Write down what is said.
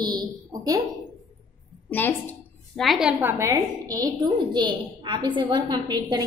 Okay, next, write alphabet A to J. आप इसे work complete करेंगे।